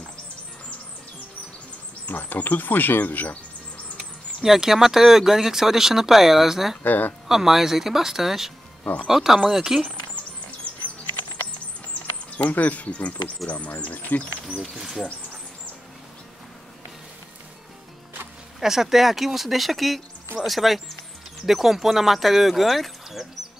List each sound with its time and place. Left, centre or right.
2.0 s speech: left
4.4 s speech: centre
6.8 s speech: left
7.2 s speech: centre
12.4 s speech: left
14.6 s speech: centre
18.6 s speech: centre